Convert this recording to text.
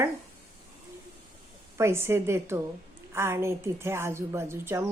पैसे देतो आणि तिथे आजूबाजूच्या.